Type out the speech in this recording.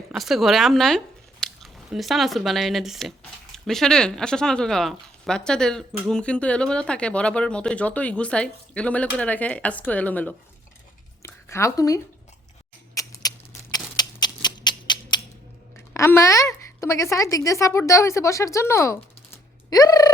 আজকে ঘরে আম নাই, উনি চানাচুর বানাই এনে দিচ্ছে। মিশরে আসো চানাচুর খাওয়া। বাচ্চাদের রুম কিন্তু এলোমেলো থাকে বরাবরের মতোই, যতই গুছাই এলোমেলো করে রাখে, আজকেও এলোমেলো। খাও তুমি। আম্মা, তোমাকে চারদিক দিয়ে সাপোর্ট দেওয়া হয়েছে বসার জন্য।